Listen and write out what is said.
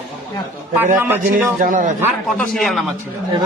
এবারে একটা জিনিস জানার আছে। আর কত সিরিয়াল নাম্বার ছিল।